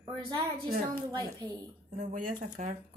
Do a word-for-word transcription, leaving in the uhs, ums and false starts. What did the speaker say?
Or is that just on the white page? Los voy a sacar.